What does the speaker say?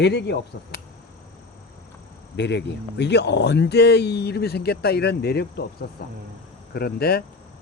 내력이 없었어. 내력이. 이게 언제 이 이름이 생겼다 이런 내력도 없었어. 그런데.